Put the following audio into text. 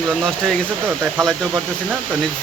নষ্ট হয়ে গেছে তো, তাই ফালাইতেও পারতেছি না, তো।